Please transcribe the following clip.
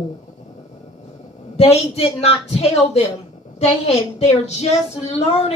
They did not tell them. They're just learning.